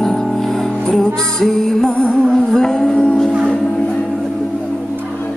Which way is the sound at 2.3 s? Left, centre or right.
Centre.